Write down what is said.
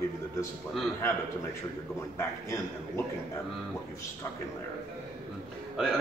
Give you the discipline and the habit to make sure you're going back in and looking at what you've stuck in there. I